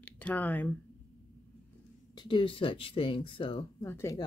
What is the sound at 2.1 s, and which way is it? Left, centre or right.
Speech, left.